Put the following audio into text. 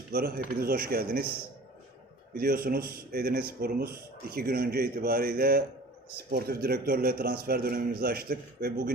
Hepiniz hoş geldiniz. Biliyorsunuz Edirnespor'umuz 2 gün önce itibariyle sportif direktörle transfer dönemimizi açtık ve bugün